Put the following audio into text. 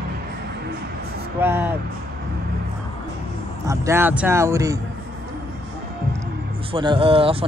Subscribe. I'm downtown with it. I'm finna.